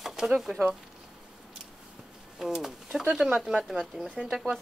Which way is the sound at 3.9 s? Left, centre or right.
Right.